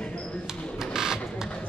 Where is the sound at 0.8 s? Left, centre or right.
Centre.